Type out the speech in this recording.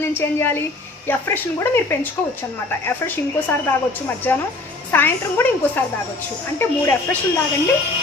నుంచి ఏం చేయాలి, ఎఫ్రెష్ని కూడా మీరు పెంచుకోవచ్చు అనమాట. ఎఫ్రెష్ ఇంకోసారి తాగొచ్చు మధ్యాహ్నం, సాయంత్రం కూడా ఇంకోసారి తాగొచ్చు. అంటే 3 ఎఫ్రెష్లు తాగండి.